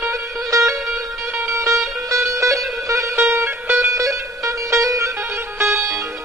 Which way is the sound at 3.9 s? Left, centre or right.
Right.